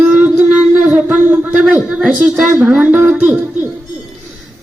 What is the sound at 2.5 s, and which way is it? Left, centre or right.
Speech, right.